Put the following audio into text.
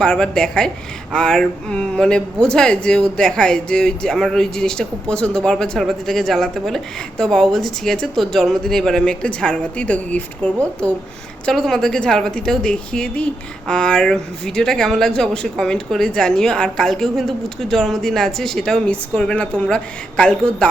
বারবার দেখায় আর মানে বোঝায় যে ও দেখায় যে ওই যে আমার ওই জিনিসটা খুব পছন্দ, বারবার ঝাড়বাতিটাকে জ্বালাতে বলে। তো বাবা বলছে ঠিক আছে, তোর জন্মদিনে এবার আমি একটা ঝাড়বাতি তোকে গিফট করব। তো চলো তোমাদেরকে ঝাড়বাতিটাও দেখিয়ে দিই। আর ভিডিওটা কেমন লাগছে অবশ্যই কমেন্ট করে জানিও। আর কালকেও কিন্তু পুচকুর জন্মদিন আছে, সেটাও মিস করবে না তোমরা। কালকেও।